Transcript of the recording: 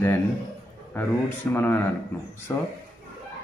Then ఆ రూట్స్ని మనం ఎలా అనుకున్నాం. సో.